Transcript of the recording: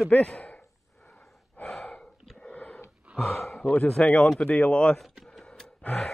A bit. Or just hang on for dear life.